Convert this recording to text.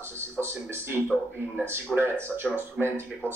Se si fosse investito in sicurezza, c'erano strumenti che